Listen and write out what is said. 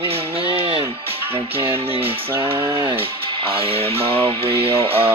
Man, I can't inside. I am a real.